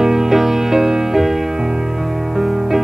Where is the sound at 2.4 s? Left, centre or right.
Centre.